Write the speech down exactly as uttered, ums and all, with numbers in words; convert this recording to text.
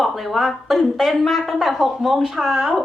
บอกเลยว่าตื่นเต้นมากตั้งแต่หกโมงเช้า